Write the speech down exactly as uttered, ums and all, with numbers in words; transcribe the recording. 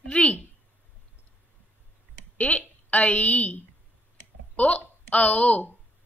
री, ए ऐ, ओ औ।